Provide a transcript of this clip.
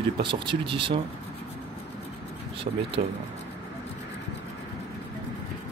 Il est pas sorti le 10, hein. Ça m'étonne.